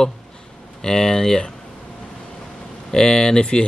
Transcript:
And yeah, and if you